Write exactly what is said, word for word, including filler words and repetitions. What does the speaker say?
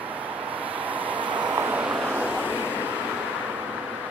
(no speech)